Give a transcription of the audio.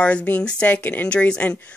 as being sick and injuries, and